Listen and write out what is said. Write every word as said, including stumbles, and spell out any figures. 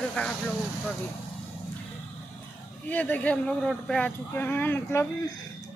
आप लोगों को भी। ये देखिए हम लोग रोड पे आ चुके हैं, मतलब।